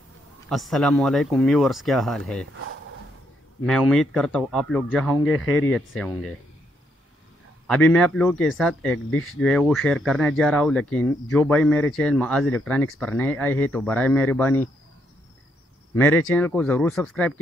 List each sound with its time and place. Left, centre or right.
0.5 s speech: centre
3.6 s speech: centre
7.6 s speech: centre
9.1 s speech: left
9.4 s speech: centre
15.9 s speech: centre